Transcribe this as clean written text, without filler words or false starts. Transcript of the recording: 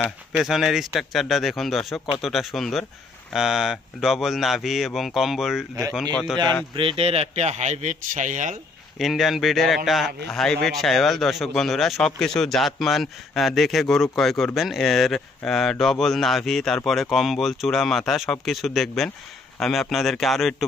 পেছনের স্ট্রাকচারটা দেখুন দর্শক কতটা সুন্দর, ডবল নাভি এবং কম্বল দেখুন কতটা। ইন্ডিয়ান ব্রিডের একটা হাইব্রিড শাহিওয়াল, ইন্ডিয়ান ব্রিডের একটা হাইব্রিড শাহিওয়াল। দর্শক বন্ধুরা, সব কিছু জাতমান দেখে গরু ক্রয় করবেন। এর ডবল নাভি, তারপরে কম্বল, চূড়া মাথা সব কিছু দেখবেন। আমি আপনাদেরকে আরও একটু